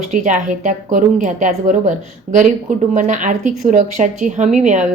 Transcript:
गोष्टी ज्या आहेत त्या करून घ्या. त्याचबरोबर गरीब कुटुंबांना आर्थिक सुरक्षाची हमी मिळावी.